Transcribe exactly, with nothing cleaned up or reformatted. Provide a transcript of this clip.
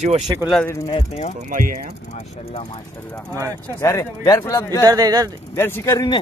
वशे कुल्ला देने हैं। माशाल्लाह माशाल्लाह। यार यार कुल्ला इधर दे इधर इधर शिकारी ने।